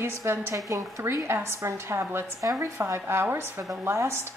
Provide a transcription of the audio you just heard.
He's been taking 3 aspirin tablets every 5 hours for the last